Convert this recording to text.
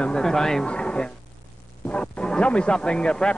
At times, yeah. Tell me something, perhaps.